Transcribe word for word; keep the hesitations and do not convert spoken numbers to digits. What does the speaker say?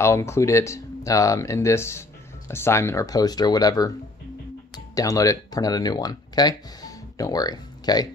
I'll include it um, in this assignment or post or whatever. Download it, print out a new one, okay? Don't worry, okay?